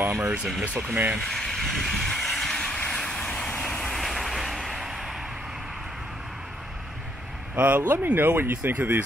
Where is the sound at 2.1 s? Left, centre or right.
Centre.